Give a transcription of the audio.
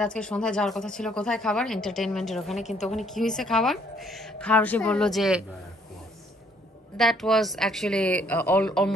আজকে সন্ধ্যায় যাওয়ার কথা ছিল কোথায় খাবার, এন্টারটেইনমেন্টের ওখানে, কিন্তু ওখানে কি হয়েছে খাবার খাওয়ার সে বললো যে that was actually all.